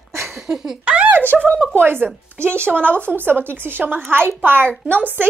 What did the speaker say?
Ah, deixa eu falar uma coisa. Gente, tem uma nova função aqui que se chama Hypar. Não sei